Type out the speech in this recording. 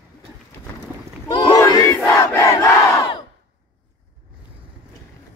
Polícia Penal!